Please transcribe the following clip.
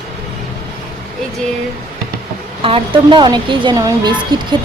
এই যে। আর তোমরা অনেকেই জানো আমি বিস্কিট খেতে